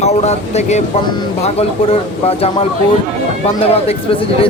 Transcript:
হাওড়া থেকে ভাগলপুর বা জামালপুর বন্দে ভারত এক্সপ্রেসে যেটা।